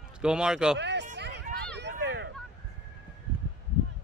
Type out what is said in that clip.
Let's go, Marco.